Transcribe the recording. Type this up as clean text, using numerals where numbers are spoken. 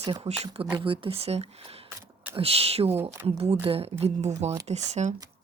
Я хочу подивитися, що буде відбуватися.